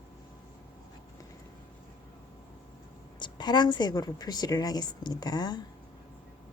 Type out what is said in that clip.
파랑색으로 표시를 하겠습니다.